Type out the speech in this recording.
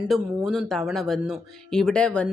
രണ്ടും മൂന്നും തവണ വന്നു. ഇവിടെ.